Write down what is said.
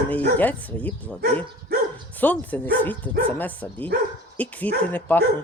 Не їдять свої плоди, сонце не світить саме собі, і квіти не пахнуть.